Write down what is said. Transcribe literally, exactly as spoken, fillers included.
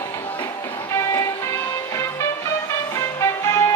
(no speech)